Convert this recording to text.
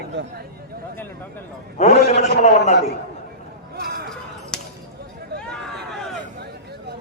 3 నిమిషంలో ఉన్నది.